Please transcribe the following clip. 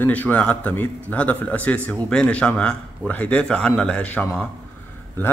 الدنيا شوي عتمت. الهدف الأساسي هو باني شمع ورح يدافع عنا لهالشمعة.